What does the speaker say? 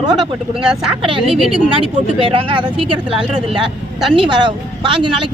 ரோடை போட்டு கொடுங்க. சாக்கடை அள்ளி வீட்டுக்கு முன்னாடி போட்டு போயிடுறாங்க. அதை சீக்கிரத்தில் அள்ளுறது இல்லை. தண்ணி வர 5 நாளைக்கு.